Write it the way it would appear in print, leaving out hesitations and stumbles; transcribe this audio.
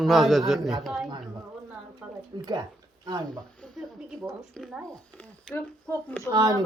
Hazretleri. Aynı bak. Onlar falan. Ülke. Aynı bak. Bu köklü gibi olmuş bunlar ya. Gök kokmuş onlar. Aynı.